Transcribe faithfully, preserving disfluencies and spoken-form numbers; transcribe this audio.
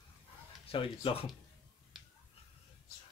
Sao diplom.